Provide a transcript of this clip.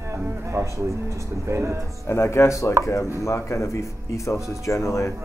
and partially just invented. And I guess like my kind of ethos is generally